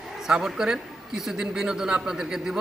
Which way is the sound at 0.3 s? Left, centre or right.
Centre.